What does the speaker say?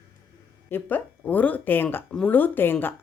இப்போ ஒரு தேங்காய், முழு தேங்காய்.